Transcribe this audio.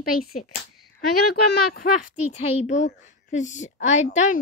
Basic. I'm going to grab my crafty table because I don't